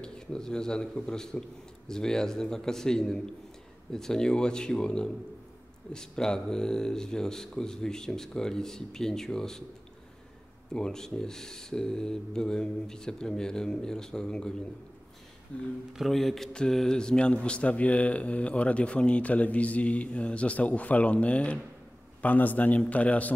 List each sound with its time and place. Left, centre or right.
0.0 s a man's voice: centre
10.7 s a man's voice: centre
16.0 s a man's voice: centre; by 23.3 s left